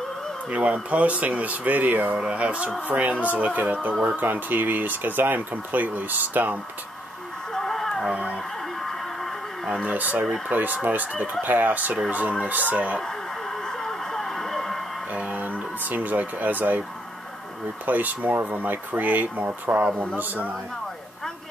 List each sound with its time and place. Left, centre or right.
0.5 s speech: right
7.5 s a sound: centre
8.1 s speech: centre
9.8 s speech: right
13.7 s radio: centre
15.1 s speech: right
17.8 s speech: right